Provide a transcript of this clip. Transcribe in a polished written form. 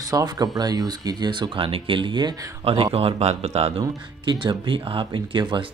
Soft कपड़ा use कीजिए सुखाने के लिए। और एक और बात बता दूं कि जब भी आप इनके वस्त्र